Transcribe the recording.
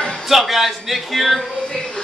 What's up, guys? Nick here.